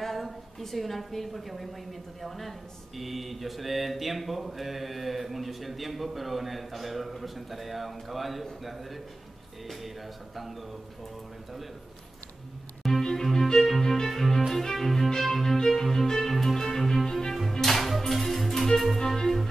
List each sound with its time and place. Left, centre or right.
0.0 s a woman's voice: centre
3.0 s mantra: centre
13.1 s music: centre
14.5 s cello: centre
15.1 s music: centre
18.9 s music: centre